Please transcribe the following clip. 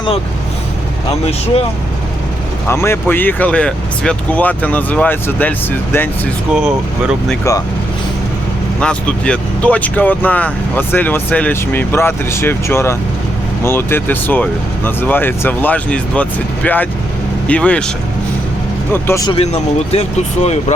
Ранок. А ми що? А ми поїхали святкувати, називається День сільського виробника. У нас тут є точка одна. Василь Васильович, мій брат, рішив вчора молотити сою. Називається влажність 25 і вище. Ну, то, що він намолотив ту сою, брат.